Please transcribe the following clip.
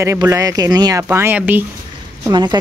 बुलाया कि नहीं आप आएँ अभी, तो मैंने कहा।